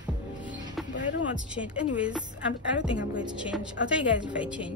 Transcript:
But I don't want to change. Anyways, I don't think I'm going to change. I'll tell you guys if I change.